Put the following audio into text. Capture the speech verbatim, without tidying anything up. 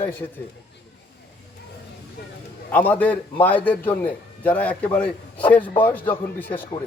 এসেছে আমাদের মায়েদের জন্যে, যারা একেবারে শেষ বয়স যখন বিশেষ করে।